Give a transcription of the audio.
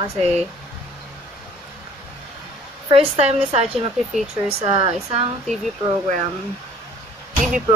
Kasi first time ni Sachi mapi-feature sa isang TV program.